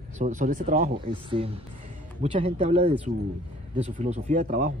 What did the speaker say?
Sobre este trabajo, mucha gente habla de su filosofía de trabajo.